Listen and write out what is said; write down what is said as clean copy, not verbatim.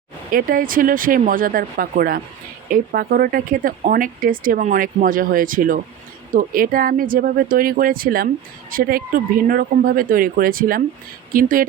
এটাই ছিল সেই মজাদার পাকোড়া। এই পাকোড়াটা খেতে অনেক টেস্টি এবং অনেক মজা হয়েছিল। তো এটা আমি যেভাবে তৈরি করেছিলাম সেটা একটু ভিন্ন রকমভাবে তৈরি করেছিলাম, কিন্তু এটা।